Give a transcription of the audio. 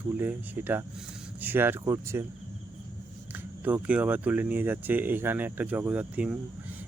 তুলে সেটা শেয়ার করছে। তো কেউ আবার তুলে নিয়ে যাচ্ছে। এখানে একটা জগদ্ধাত্রী।